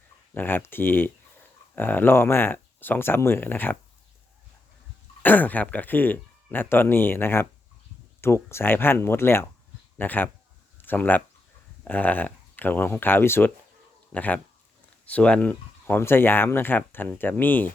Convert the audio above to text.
นะครับที่ รอมา2-3มื้อนะครับ ครับก็คือณตอนนี้นะครับ ทุกสายพันธุ์หมดแล้ว นะครับ สำหรับ ของขาววิสุทธิ์นะครับ ส่วนหอมสยามนะครับท่านจะมี